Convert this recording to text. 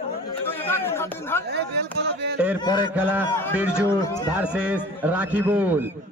এরপরে খেলা বিরজু ভার্সেস রাকিবুল।